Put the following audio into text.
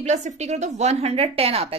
Plus 50 करो तो 110 आता है।